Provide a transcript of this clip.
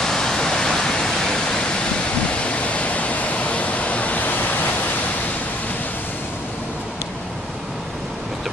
Mr.